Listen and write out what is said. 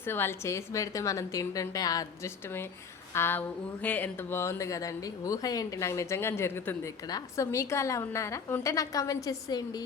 So వాళ్ళు చేసి పెడితే మనం తింటుంటే ఆ అదృష్టమే, ఆ ఊహే ఎంత బాగుంది కదండి. ఊహ ఏంటి, నాకు నిజంగా జరుగుతుంది ఇక్కడ. సో మీకు అలా ఉన్నారా? ఉంటే నాకు కామెంట్ చేసేయండి.